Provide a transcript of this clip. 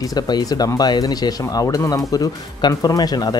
BTCയുടെ price ഡമ്പായതിനു ശേഷം അവിടുന്ന് നമുക്കൊരു കൺഫർമേഷൻ, അതായത്